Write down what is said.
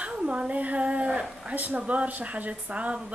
معناها عشنا برشا حاجات صعاب.